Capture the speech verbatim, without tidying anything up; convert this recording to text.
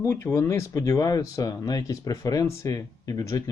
Мабуть, вони сподіваються на якісь преференції і бюджетні.